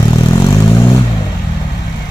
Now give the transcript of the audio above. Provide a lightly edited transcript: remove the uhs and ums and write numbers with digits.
(no speech)